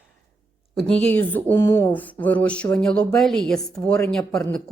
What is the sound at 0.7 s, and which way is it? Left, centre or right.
Speech, centre.